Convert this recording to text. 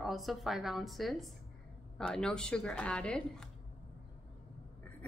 Also 5 ounces, no sugar added.